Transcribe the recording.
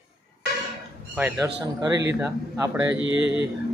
ભાઈ, દર્શન કરી લીધા. આપણે હજી.